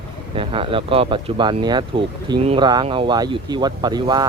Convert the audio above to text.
นะฮะแล้วก็ปัจจุบันนี้ถูกทิ้งร้างเอาไว้อยู่ที่วัดปริวา